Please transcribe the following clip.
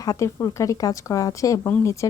হাতের ফুলকারি কাজ করা আছে এবং নিচের।